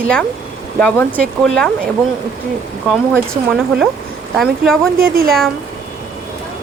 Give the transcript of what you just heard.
দিলাম, লবণ চেক করলাম এবং একটু কম হয়েছে মনে হলো, তা আমি একটু লবণ দিয়ে দিলাম।